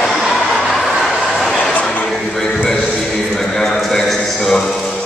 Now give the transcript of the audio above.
It's a great pleasure to be here in McAllen, Texas. So.